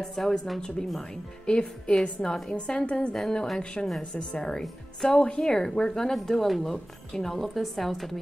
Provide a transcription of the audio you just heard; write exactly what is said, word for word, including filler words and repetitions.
Cell is known to be mine. If it's not in sentence, then no action necessary. So here we're gonna do a loop in all of the cells that we